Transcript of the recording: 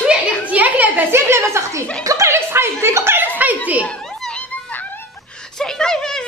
شوية عليك أختي، ياك لاباس ياك لاباس أختي، طلقي عليك صحيبتي، طلقي عليك صحيبتي. سعيدة.